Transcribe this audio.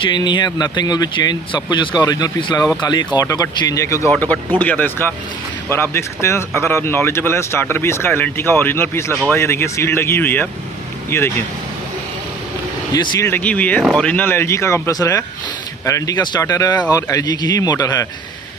Change नहीं है, nothing will be change, सब कुछ इसका ओरिजिनल पीस लगा हुआ, खाली एक auto cut change है क्योंकि ऑटो कट टूट गया था इसका। और आप देख सकते हैं, अगर आप नॉलेजेबल है, स्टार्टर भी इसका LNT का ओरिजिनल पीस लगा हुआ है। ये देखिए सील लगी हुई है, ये देखिए ये सील लगी हुई है, ओरिजिनल LG का कंप्रेसर है, LNT का स्टार्टर है और LG की ही मोटर है।